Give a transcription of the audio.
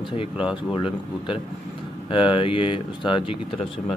ये cross golden कबूतर है, ये उस्ताद जी की तरफ से मैं।